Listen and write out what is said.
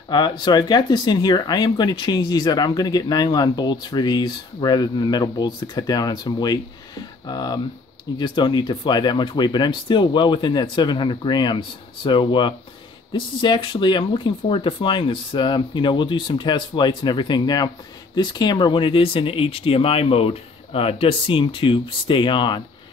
So I've got this in here. I am going to change these out. I'm going to get nylon bolts for these rather than the metal bolts to cut down on some weight. You just don't need to fly that much weight, but I'm still well within that 700 grams. So this is actually, I'm looking forward to flying this. You know, we'll do some test flights and everything. Now, this camera, when it is in HDMI mode, does seem to stay on.